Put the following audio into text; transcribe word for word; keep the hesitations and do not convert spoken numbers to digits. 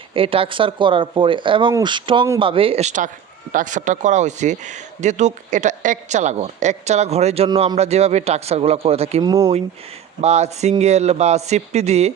এই টাকসার করার পরে এবং স্ট্রংভাবে টাকসারটা করা হয়েছে, যেহেতু এটা একচালা ঘর, একচালা ঘরের জন্য আমরা যেভাবে টাকসারগুলো করে থাকি মই বা সিঙ্গেল বা সিফটি দিয়ে।